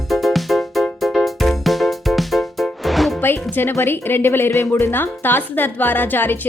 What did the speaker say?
30 జనవరి 2023న తహసీల్దార్ ద్వారా జారీ.